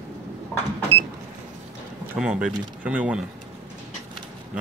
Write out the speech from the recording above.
Come on, baby. Show me a winner.